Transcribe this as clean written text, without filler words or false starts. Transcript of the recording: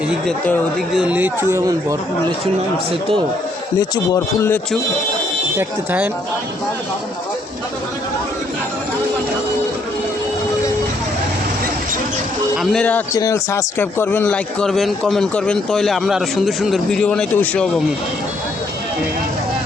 এদিক দিয়ে তো ওদিক দিয়ে লেচু এমন ভরপুর লেচু নামছে তো, লেচু ভরপুর লেচু দেখতে থাকেন। আপনারা চ্যানেল সাবস্ক্রাইব করবেন, লাইক করবেন, কমেন্ট করবেন, তাহলে আমরা আরও সুন্দর সুন্দর ভিডিও বানাইতে উৎসাহ পাবো।